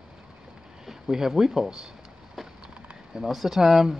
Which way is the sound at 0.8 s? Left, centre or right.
Centre.